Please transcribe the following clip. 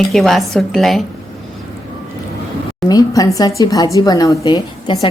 की वास सुटलाय. मी फणसाची भाजी बनवते, त्यासाठी.